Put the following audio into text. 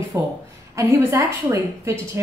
Before, and he was actually vegetarian.